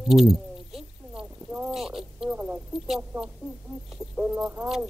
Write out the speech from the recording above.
Destination sur la situation physique et morale.